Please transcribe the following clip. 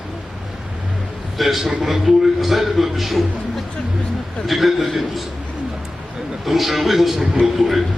Теж з прокуратури. А знаєте, куди пішов? В декретний відпуск. Тому що я вигнав з прокуратури.